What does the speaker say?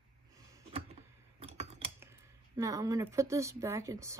Now I'm going to put this back inside.